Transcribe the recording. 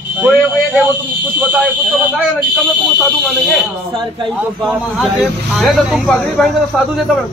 कोई एगो तुम कुछ बताए, कुछ तो बताएगा ना कि तब ना तुम साधु मानेंगे। सर कई तो बात महादेव नहीं तो तुम पगड़ी पहन के तो साधु जैसा।